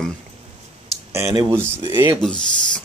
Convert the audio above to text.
And it was.